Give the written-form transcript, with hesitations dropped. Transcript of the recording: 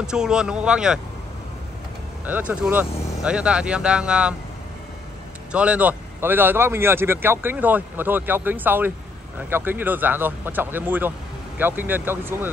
Chu luôn đúng không các bác nhỉ? Đấy, rất trơn tru luôn. Đấy, hiện tại thì em đang cho lên rồi. Và bây giờ các bác mình chỉ việc kéo kính thôi. Nhưng mà thôi kéo kính sau đi. Đấy, kéo kính thì đơn giản rồi, quan trọng là cái mui thôi. Kéo kính lên kéo kính xuống.